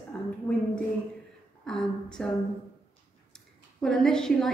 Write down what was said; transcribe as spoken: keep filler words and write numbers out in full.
and windy, and um, well, unless you like.